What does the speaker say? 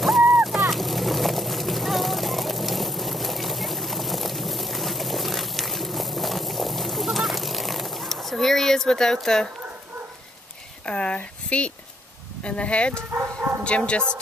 So here he is without the feet and the head. And Jim just